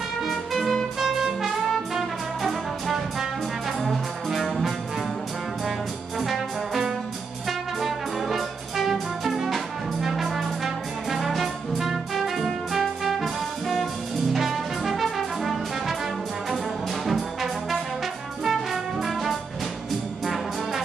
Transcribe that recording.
(no speech)